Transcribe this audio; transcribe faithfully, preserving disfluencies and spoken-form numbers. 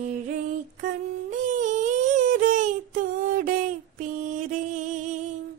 ஏழை கண்ணீரை துடைப்பீரே.